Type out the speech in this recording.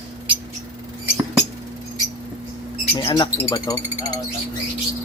May anak po ba to? Oo, tatlo.